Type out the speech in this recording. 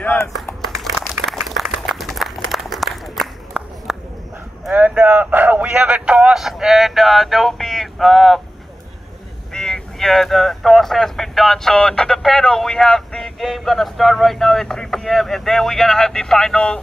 Yes. And we have a toss, and there will be the toss has been done. So to the panel, we have the game gonna start right now at 3 p.m. and then we're gonna have the final.